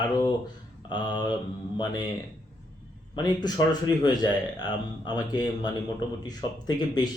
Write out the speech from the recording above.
আরও মানে মানে একটু সরাসরি হয়ে যায়। আমাকে মানে মোটামুটি সবথেকে বেশি।